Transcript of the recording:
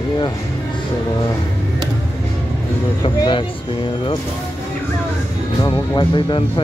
Yeah, so we go come back stand up. Don't look like they done.